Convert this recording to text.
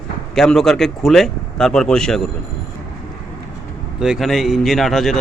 ক্যাম রোকারকে খুলে তারপর পরিষ্কার করবেন। তো এখানে ইঞ্জিন আঠা যেটা